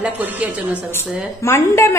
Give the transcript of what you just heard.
நல்லா கொதிக்க வச்சிடணும் சரசு. மண்டை.